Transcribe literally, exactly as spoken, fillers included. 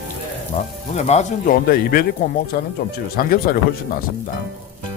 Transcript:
마- 근데 맛은 좋은데 이베리코 목살은 좀 질겨. 삼겹살이 훨씬 낫습니다.